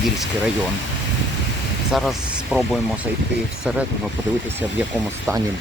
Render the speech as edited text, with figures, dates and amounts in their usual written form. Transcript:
Подільський район. Зараз спробуємо зайти всередину, подивитися, в якому стані.